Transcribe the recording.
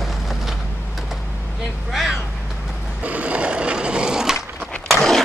James Brown.